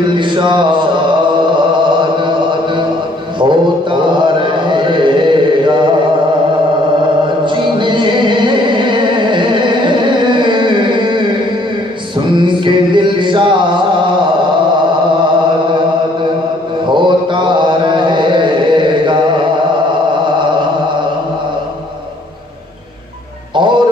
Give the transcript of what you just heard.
शाद होता रहेगा। जिन्हें सुन के दिल शाद होता रहेगा। और।